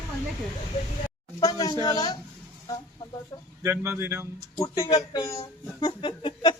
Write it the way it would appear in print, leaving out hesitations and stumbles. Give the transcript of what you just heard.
അപ്പൊ ഞങ്ങള് സന്തോഷം. ജന്മദിനം കുട്ടികൾക്ക്.